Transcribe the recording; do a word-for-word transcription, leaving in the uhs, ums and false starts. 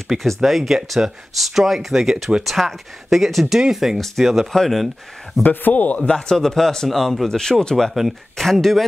Because they get to strike, they get to attack, they get to do things to the other opponent before that other person armed with a shorter weapon can do